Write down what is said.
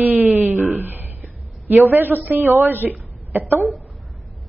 E eu vejo assim hoje, é tão.